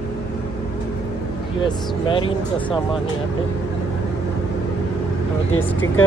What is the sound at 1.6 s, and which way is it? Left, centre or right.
Speech, centre.